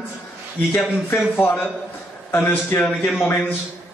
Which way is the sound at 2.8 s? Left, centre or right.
Centre.